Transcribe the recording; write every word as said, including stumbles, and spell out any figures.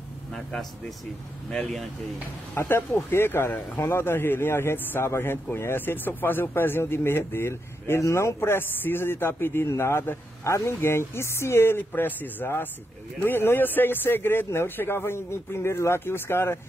Na caça desse meliante aí. Até porque, cara, Ronaldo Angelim, a gente sabe, a gente conhece, ele só fazer o pezinho de meia dele. Ele não precisa de estar pedindo nada a ninguém. E se ele precisasse, não ia, não ia ser em segredo, não. Ele chegava em, em primeiro lá que os caras.